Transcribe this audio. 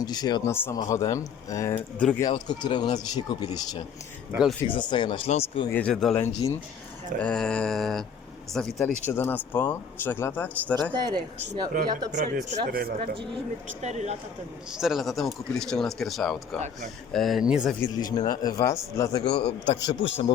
Dzisiaj od nas samochodem. Drugie autko, które u nas dzisiaj kupiliście. Golfik zostaje na Śląsku, jedzie do Lędzin. Zawitaliście do nas po 3 latach? 4? 4. Ja to Prawie 4 lata. Sprawdziliśmy 4 lata temu. 4 lata temu kupiliście u nas pierwsze autko. Tak. Nie zawiedliśmy was, dlatego tak przypuszczam, bo